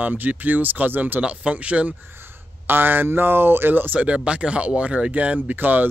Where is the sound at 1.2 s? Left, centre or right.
Right.